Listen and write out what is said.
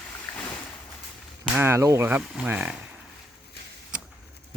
5 ลูกแล้วครับแหม